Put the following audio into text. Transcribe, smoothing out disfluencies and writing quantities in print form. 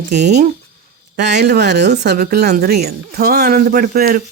రాయల వారు సభికులు అందరూ ఎంతో ఆనందపడిపోయారు.